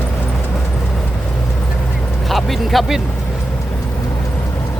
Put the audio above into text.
Cabin, cabin.